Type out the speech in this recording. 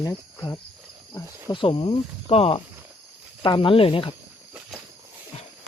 นะครับ ผสมก็ตามนั้นเลยนะครับ